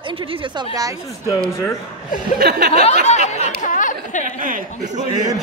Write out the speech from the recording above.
Introduce yourself, guys. This is Dozer. This is